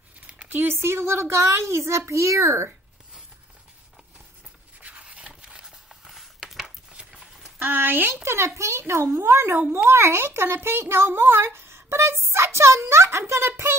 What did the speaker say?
Do you see the little guy? He's up here. I ain't gonna paint no more, no more. I ain't gonna paint no more. But I'm such a nut, I'm gonna paint.